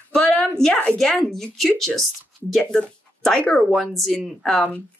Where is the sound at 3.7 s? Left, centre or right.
Centre.